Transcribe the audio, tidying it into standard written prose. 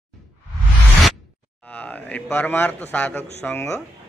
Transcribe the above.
এই পরমার্থ সাধক সংঘ।